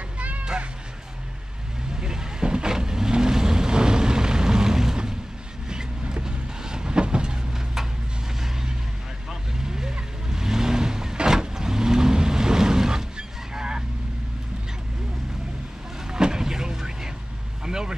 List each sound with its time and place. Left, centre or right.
0.2 s music: right
2.0 s vehicle: centre
9.3 s vehicle: centre
16.1 s vehicle: centre